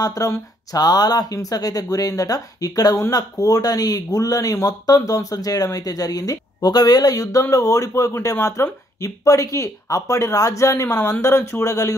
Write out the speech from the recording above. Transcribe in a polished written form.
మాత్రం చాలా హింసకైతే గురైందట. ఇక్కడ ఉన్న కోటని గుళ్ళని మొత్తం ధ్వంసం చేయడం అయితే జరిగింది. ఒకవేళ యుద్ధంలో ఓడిపోకుంటే మాత్రం ఇప్పటికీ అప్పటి రాజ్యాన్ని మనం అందరం చూడగలిగి.